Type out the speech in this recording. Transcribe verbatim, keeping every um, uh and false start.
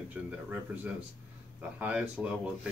That represents the highest level of